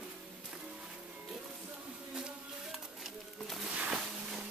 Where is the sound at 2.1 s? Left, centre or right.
Centre.